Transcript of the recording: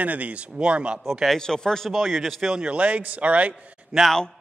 Of these, warm up, okay? So first of all, you're just feeling your legs, all right? Now,